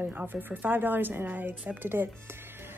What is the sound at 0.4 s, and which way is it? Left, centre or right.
A woman's voice, right.